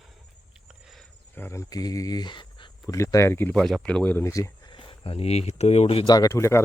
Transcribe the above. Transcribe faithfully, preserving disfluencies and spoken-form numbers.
कारण की पुढली तयारी केली पाहिजे आपल्याला वैरणीची. आणि इथं एवढी जागा ठेवल्या कारण.